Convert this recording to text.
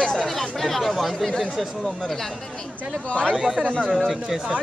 Vomiting సెన్సేషన్లో ఉన్నారంట. Check చేస్తారు.